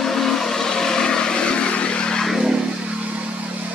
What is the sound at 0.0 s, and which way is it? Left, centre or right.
Vehicle, centre.